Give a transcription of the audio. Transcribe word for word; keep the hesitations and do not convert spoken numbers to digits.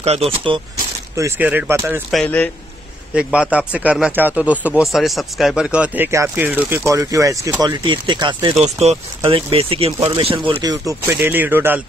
का दोस्तों। तो इसके रेट बताने से पहले एक बात आपसे करना चाहता हूँ दोस्तों। बहुत सारे सब्सक्राइबर कहते हैं कि आपकी वीडियो की क्वालिटी, वॉइस की क्वालिटी इतनी खास नहीं। दोस्तों, हम एक बेसिक इन्फॉर्मेशन बोल के यूट्यूब पे डेली वीडियो डालते।